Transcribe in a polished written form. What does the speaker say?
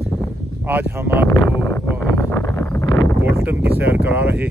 आज हम आपको बोल्टन की सैर करा रहे।